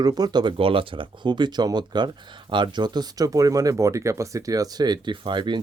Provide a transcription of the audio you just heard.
উপর, তবে গলা ছাড়া, খুবই চমৎকার। আর যথেষ্ট পরিমাণে বডি ক্যাপাসিটি আছে, 85।